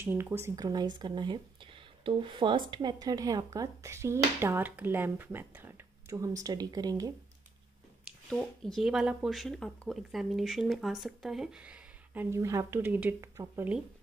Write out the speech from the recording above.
Machine को synchronise करना है। तो फर्स्ट मेथड है आपका 3 dark lamp method, जो हम स्टडी करेंगे। तो ये वाला पोर्शन आपको एग्जामिनेशन में आ सकता है and you have to read it properly.